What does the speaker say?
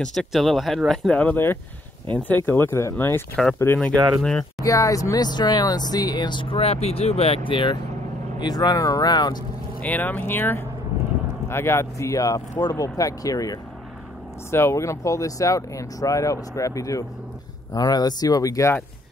Can stick the little head right out of there and take a look at that nice carpeting they got in there. Guys, Mr. Alan C. and Scrappy Doo back there. He's running around, and I'm here. I got the portable pet carrier. So we're gonna pull this out and try it out with Scrappy Doo. All right, let's see what we got.